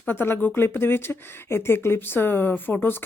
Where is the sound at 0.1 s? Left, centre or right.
Left.